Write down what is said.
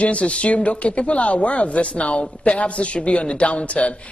Assumed, okay, people are aware of this now, perhaps it should be on the downturn.